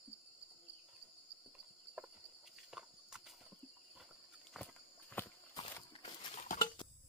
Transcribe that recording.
(no speech)